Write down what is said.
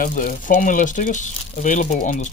Have the formula stickers available on the